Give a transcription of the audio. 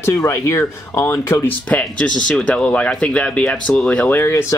Right here on Cody's pec, just to see what that looked like. I think that'd be absolutely hilarious.